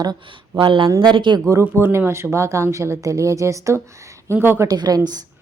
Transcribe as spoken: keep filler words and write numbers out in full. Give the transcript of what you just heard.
వాళ్ళందరికీ గురు పూర్ణిమ శుభాకాంక్షలు తెలియజేస్తూ, ఇంకొకటి ఫ్రెండ్స్.